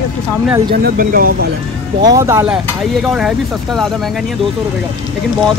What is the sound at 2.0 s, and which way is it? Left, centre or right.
Speech, centre.